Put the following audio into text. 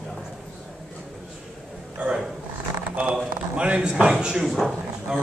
All right. My name is Mike Schumer. I'm a